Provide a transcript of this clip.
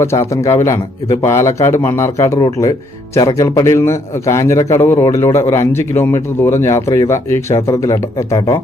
ചാത്തൻകാവിലാണ്. ഇത് പാലക്കാട് മണ്ണാർക്കാട് റൂട്ടിൽ ചിറക്കൽപ്പടിയിൽ നിന്ന് കാഞ്ഞിരക്കടവ് റോഡിലൂടെ ഒരു 5 കിലോമീറ്റർ ദൂരം യാത്ര ചെയ്ത ഈ ക്ഷേത്രത്തിൽ എത്താട്ടോ.